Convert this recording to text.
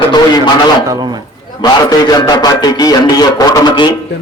ఈ మండలం భారతీయ జనతా పార్టీకి, ఎన్డీఏ కూటమికి.